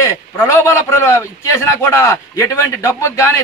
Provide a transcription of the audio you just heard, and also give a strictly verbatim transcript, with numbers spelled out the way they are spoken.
ప్రలోభాల ప్రలో ఇచ్చేసినా కూడా ఎటువంటి డబ్బుకు కానీ.